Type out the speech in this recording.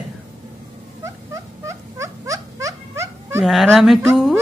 प्यारा मिठू।